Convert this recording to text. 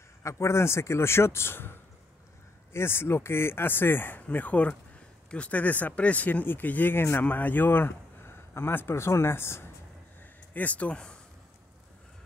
Acuérdense que los shots es lo que hace mejor que ustedes aprecien y que lleguen a más personas esto.